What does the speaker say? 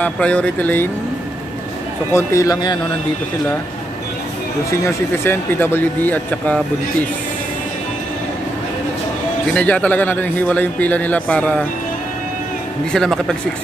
Priority lane. So konti lang yan, no? Nandito sila. Yung senior citizen, PWD at saka buntis. Sinadya talaga natin hiwalay yung pila nila para hindi sila makipagsiksikan.